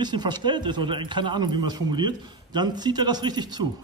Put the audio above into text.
Bisschen verstellt ist oder keine Ahnung, wie man es formuliert, dann zieht er das richtig zu.